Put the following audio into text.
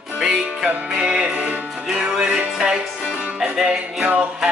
Be committed to do what it takes, and then you'll